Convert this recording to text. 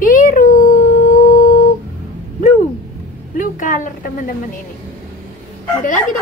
Biru. Blue. Blue color teman-teman ini. Ada lagi.